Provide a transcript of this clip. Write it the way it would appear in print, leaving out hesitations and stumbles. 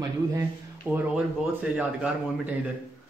मौजूद हैं और बहुत से यादगार मोमेंट हैं इधर।